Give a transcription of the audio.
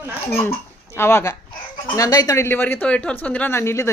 ಅವಾಗ ನಂದೈತೆ ನೋಡಿ, ಇಲ್ಲಿವರೆಗೆ ಇಟ್ಟು ಹೊಲ್ಸ್ಕೊಂಡಿಲ್ಲ ನಾನು. ಇಲ್ಲಿದು.